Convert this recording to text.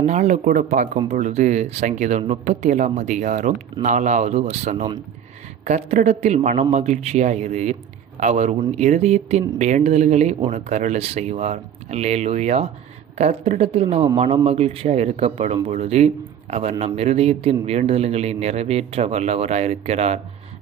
நாளில் கூட பார்க்கும் பொழுது சங்கீதம் 37ஆம் அதிகாரம் 4வது வசனம், கர்த்தரிடத்தில் மனமகிழ்ச்சியாயிரு, அவர் உன் இருதயத்தின் வேண்டுதல்களை உனக்கு அருள செய்வார். அல்லேலூயா. கர்த்தரிடத்தில் நம்ம மனமகிழ்ச்சியாக இருக்கப்படும் பொழுது அவர் நம் இருதயத்தின் வேண்டுதல்களை நிறைவேற்ற வல்லவராயிருக்கிறார்.